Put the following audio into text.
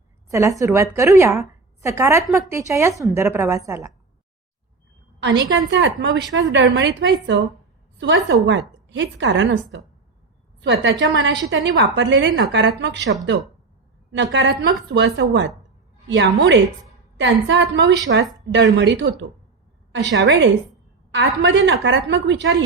चला सुरुवात करूया सकारात्मकतेच्या या सुंदर प्रवासाला. अनेकांचा आत्मविश्वास डळमळीत व्हायचं स्वसंवाद हेच कारण असतं. स्वतःच्या मनाशी त्यांनी वापरलेले नकारात्मक शब्द, नकारात्मक स्वसंवाद यामुळेच त्यांचा आत्मविश्वास डळमळीत होतो. अशा वेळेस आतमध्ये नकारात्मक विचार.